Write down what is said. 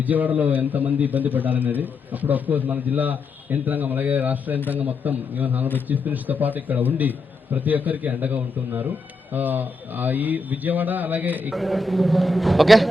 విజయవాడలో ఎంతమంది ఇబ్బంది పడ్డారనేది అప్పుడు అఫ్కోర్స్ మన జిల్లా యంత్రాంగం అలాగే రాష్ట్ర యంత్రాంగం మొత్తం even honourable chief మినిస్టర్తో పాటు ఇక్కడ ఉండి ప్రతి ఒక్కరికి అండగా ఉంటున్నారు. ఈ విజయవాడ అలాగే ఓకే.